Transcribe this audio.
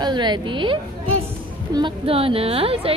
Already? Yes. McDonald's? Are